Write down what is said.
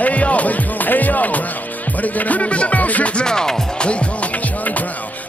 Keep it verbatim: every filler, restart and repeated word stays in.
Hey yo, hey yo. Get him in the motion now. They call me Charlie Brown.